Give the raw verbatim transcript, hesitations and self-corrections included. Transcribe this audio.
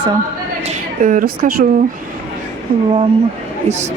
Розкажу вам історію.